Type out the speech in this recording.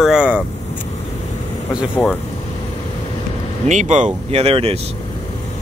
What's it for? Nebo. Yeah, there it is.